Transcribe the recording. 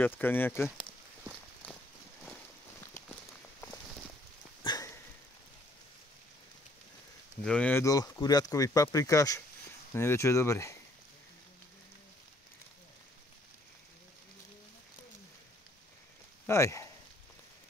Kuriatka nejaké. Kto nejedol kuriatkový paprikáš, nevie, čo je dobrý. Aj.